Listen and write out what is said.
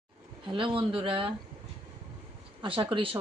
Hello বন্ধুরা, আশা করি।